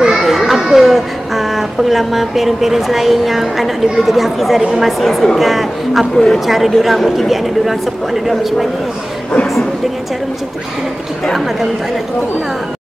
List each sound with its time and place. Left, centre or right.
0.0 s children playing: centre
0.3 s speech: centre
6.1 s a man's voice: centre
6.4 s speech: centre